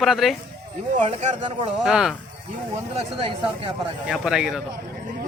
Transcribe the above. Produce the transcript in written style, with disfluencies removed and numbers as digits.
ವ್ಯಾಪಾರ ಆದ್ರಿ? ಇವು ಹಳ್ಳಿಕಾರ್ ದನಗಳು. ಇವು 1,05,000ಕ್ಕೆ ವ್ಯಾಪಾರ ಆಗಿದೆ. ವ್ಯಾಪಾರ ಆಗಿರೋದು.